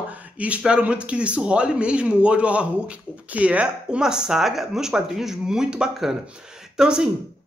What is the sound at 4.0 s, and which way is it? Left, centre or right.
Speech, centre.